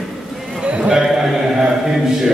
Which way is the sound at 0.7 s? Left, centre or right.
Right.